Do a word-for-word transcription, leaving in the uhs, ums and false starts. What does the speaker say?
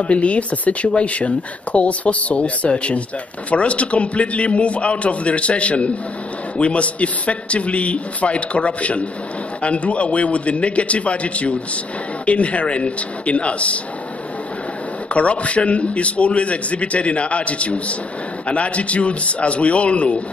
Believes the situation calls for soul searching. For us to completely move out of the recession, we must effectively fight corruption and do away with the negative attitudes inherent in us. Corruption is always exhibited in our attitudes, and attitudes, as we all know,